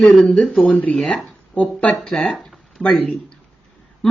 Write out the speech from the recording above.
இருந்து தோன்றிய ஒப்பற்ற வள்ளி.